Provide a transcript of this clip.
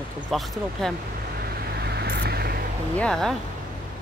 Wachten we op hem. Ja.